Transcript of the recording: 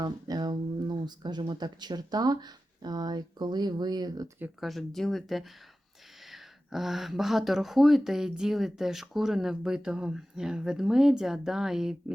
Ну, скажімо так, черта, коли ви, от як кажуть, ділите, багато рахуєте і ділите шкуру невбитого ведмедя, да, і